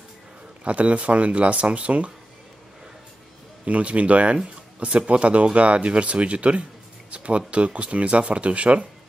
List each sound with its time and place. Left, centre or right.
0.7 s speech: right
3.6 s speech: right